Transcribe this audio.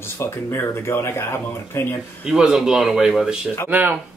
Just fucking mirror to go, and I gotta have my own opinion. He wasn't blown away by the shit. Now,